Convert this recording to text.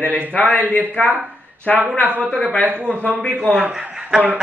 Del Strava del 10K salgo una foto que parezco un zombie con